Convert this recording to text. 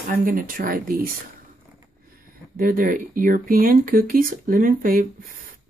I'm gonna try these. They're the European cookies, lemon.